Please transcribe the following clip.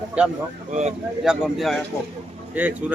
કેમ છો? ક્યાં ગામથી આવ્યા કહો? એ સુરત.